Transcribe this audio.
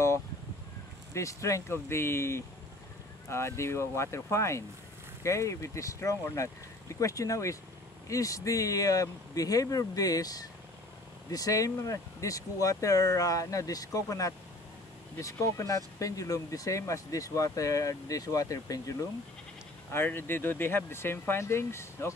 The strength of the water fine, okay, if it is strong or not. The question now is, is the behavior of this the same, this water, no, this coconut pendulum the same as this water pendulum? Do they have the same findings? Okay.